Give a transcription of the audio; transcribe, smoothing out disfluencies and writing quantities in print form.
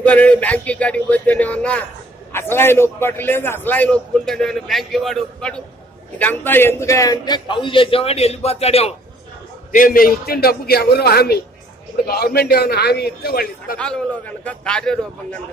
బ్యాంకీ కాడికి పోతేనేమన్నా అసలు ఆయన ఒప్పుకోవట్లేదు, అసలు ఆయన ఒప్పుకుంటేనేమన్నా బ్యాంకీ వాడు ఒప్పుకోడు. ఇదంతా ఎందుకంటే కౌలు చేసేవాడు వెళ్ళిపోతాడేమో. మేము ఇచ్చిన డబ్బుకి ఎవరు హామీ? ఇప్పుడు గవర్నమెంట్ ఏమైనా హామీ ఇస్తే వాళ్ళు ఇస్తారు. కాలంలో కనుక కార్యరూపం కనుక.